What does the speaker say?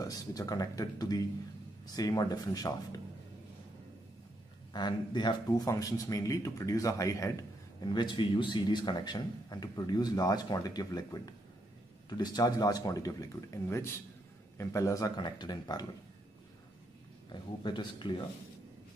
Which are connected to the same or different shaft. And they have two functions mainly: to produce a high head, in which we use series connection, and to produce large quantity of liquid, to discharge large quantity of liquid, in which impellers are connected in parallel. I hope it is clear.